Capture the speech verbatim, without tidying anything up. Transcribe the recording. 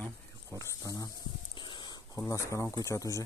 Yuqorisidan ham. Xullas kalom, ko'chat уже.